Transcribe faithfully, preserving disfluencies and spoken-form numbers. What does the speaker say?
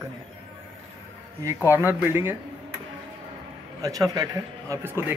ये corner building है, अच्छा फ्लैट है, आप इसको देख।